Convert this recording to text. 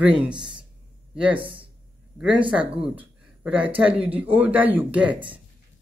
Grains. Yes, grains are good. But I tell you, the older you get,